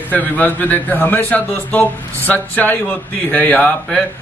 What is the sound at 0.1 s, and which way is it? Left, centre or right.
A man's voice, left.